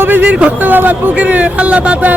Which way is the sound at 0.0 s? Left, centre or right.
Right.